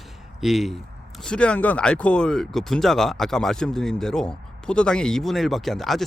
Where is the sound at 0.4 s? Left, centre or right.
Centre.